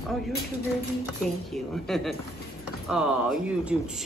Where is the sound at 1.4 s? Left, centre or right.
Centre.